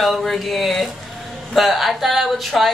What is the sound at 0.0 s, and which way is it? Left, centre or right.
A woman's voice, centre.